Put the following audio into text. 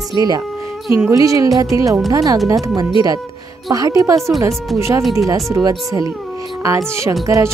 असलेल्या हिंगोली जिल्ह्यातील औंढा नागनाथ मंदिरात पहाटेपासूनच पूजाविधीला सुरुवात झाली. आज.